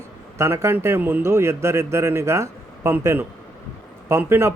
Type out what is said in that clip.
తనకంటే ముందు ఇద్దరిద్దరినిగా పంపెను. పంపినప్పుడు.